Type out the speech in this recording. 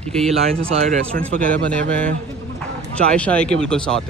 ठीक है, ये लाइन से सारे रेस्टोरेंट्स वगैरह बने हुए हैं, चाय शाय के बिल्कुल साथ।